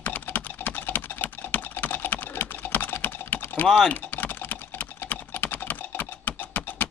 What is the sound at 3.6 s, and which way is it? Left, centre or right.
Speech, centre.